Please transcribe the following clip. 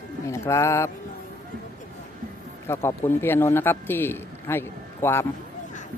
นี่นะครับ ก็ขอบคุณพี่อนนท์นะครับที่ให้ความ